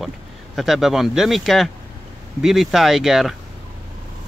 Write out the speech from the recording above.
Tehát ebben van Dömike, Billy Tiger.